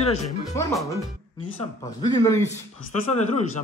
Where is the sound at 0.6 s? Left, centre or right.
Centre.